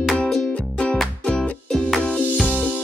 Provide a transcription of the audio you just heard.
(no speech)